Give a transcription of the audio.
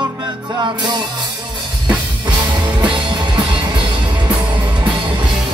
Addormentato.